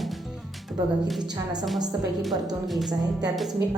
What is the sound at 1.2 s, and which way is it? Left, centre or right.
Speech, centre.